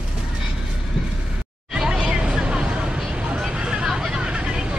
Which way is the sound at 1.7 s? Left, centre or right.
Centre.